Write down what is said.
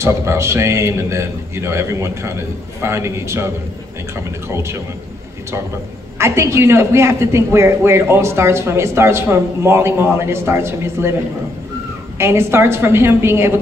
Talk about Shane and then, you know, everyone kind of finding each other and coming to Cold Chillin'. You talk about that? I think, you know, if we have to think where it all starts from, it starts from Marley Marl and it starts from his living room. And it starts from him being able